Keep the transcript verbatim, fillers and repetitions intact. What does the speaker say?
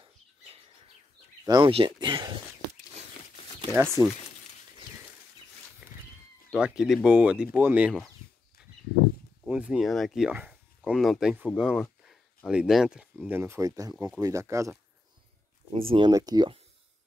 Então, gente, é assim. Tô aqui de boa, de boa mesmo. Cozinhando aqui, ó. Como não tem fogão, ó, ali dentro, ainda não foi concluída a casa. Cozinhando aqui, ó.